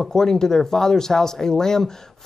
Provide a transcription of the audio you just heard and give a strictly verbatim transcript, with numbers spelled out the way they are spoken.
according to their father's house, a lamb.